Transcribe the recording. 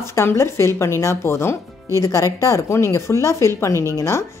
Half tumbler fill பண்ணினா போதும், இது கரெக்டாக இருக்கும். நீங்கள் ஃபுல்லாக ஃபில் பண்ணினீங்கன்னா